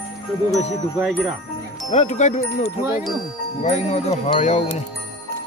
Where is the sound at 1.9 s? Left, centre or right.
Left.